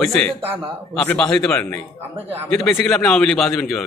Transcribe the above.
হয়েছে? তা না, আপনি বাধা দিতে পারেন নাই, যেহেতু বেসিক্যালি আপনি আওয়ামী লীগ, বাধা দিবেন কিভাবে?